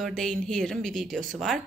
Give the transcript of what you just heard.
Dain Heer'ın bir videosu var.